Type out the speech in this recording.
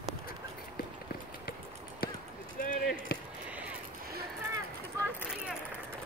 It's dirty.